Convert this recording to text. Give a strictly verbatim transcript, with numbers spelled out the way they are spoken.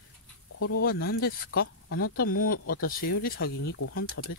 これは何ですか？あなたも私より先にご飯食べ。